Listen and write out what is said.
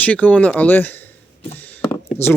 Очікувано, але.